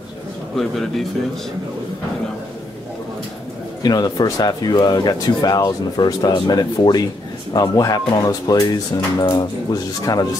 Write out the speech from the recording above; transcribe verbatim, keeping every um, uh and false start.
Play better defense, you know. You know, in the first half, you uh, got two fouls in the first uh, minute forty. Um, what happened on those plays, and uh, was it just kind of just